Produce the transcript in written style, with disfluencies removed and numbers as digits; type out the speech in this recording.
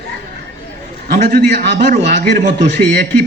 আমরা যদি আবারও আগের মতো সেই একই